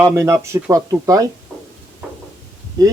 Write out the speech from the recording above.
Mamy na przykład tutaj. I